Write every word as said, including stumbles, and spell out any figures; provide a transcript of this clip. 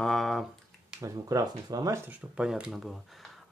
Возьму красный фломастер, чтобы понятно было.